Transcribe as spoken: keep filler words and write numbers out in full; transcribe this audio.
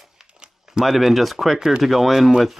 Might have been just quicker to go in with